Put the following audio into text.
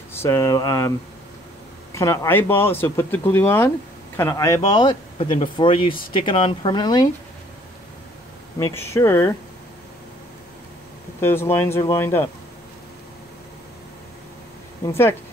So kind of eyeball it. So put the glue on, kind of eyeball it, but then before you stick it on permanently, make sure that those lines are lined up. In fact,